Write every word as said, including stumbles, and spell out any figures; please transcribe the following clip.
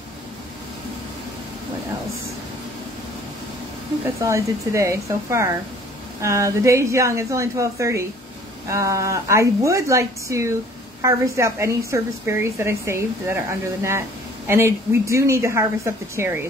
What else? I think that's all I did today so far. Uh, the day's young. It's only twelve thirty. Uh, I would like to harvest up any service berries that I saved that are under the net. And it, we do need to harvest up the cherries.